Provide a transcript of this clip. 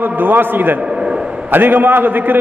துவா செய்தல், அதிகமாக திக்ரு.